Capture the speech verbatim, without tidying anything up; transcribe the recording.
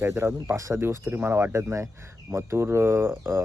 तर अजून पाच सहा दिवस तरी मला वाटत नाही मथुर.